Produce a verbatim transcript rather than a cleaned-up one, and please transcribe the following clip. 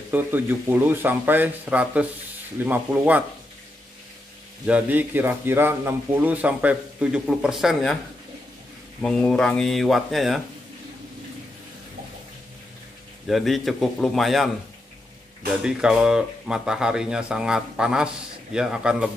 Itu tujuh puluh sampai seratus lima puluh watt. Jadi kira-kira enam puluh sampai tujuh puluh persen ya mengurangi wattnya ya. Jadi cukup lumayan. Jadi kalau mataharinya sangat panas, dia akan lebih.